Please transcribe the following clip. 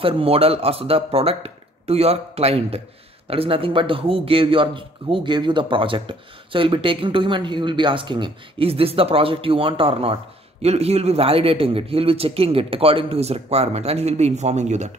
Model or the product to your client. That is nothing but the who gave you the project. So he'll be taking to him and he will be asking him, is this the project you want or not? He will be validating it, he will be checking it according to his requirement, and he will be informing you that.